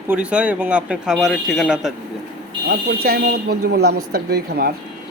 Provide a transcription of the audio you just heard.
পরিচয় এবং আপনার খামারের ঠিকানাটা দিবেন। আমার পরিচয় আমি মোহাম্মদ মঞ্জুমুল্লাহ, মোস্তাক ডেইরি খামার।